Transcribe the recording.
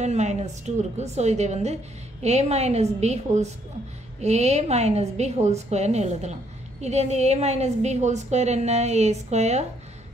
Minus 2 இருக்குது. So இதை வந்து a minus b whole ஸ்கொயர்னு எழுதலாம். இது வந்து a minus b whole square என்ன? A square.